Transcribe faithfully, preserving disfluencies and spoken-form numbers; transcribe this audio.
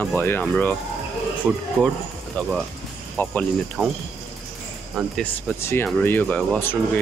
भयो हाम्रो food court अथवा पपकर्न लिने ठाउँ। अनि त्यसपछि हाम्रो यो भयो वासरुमको।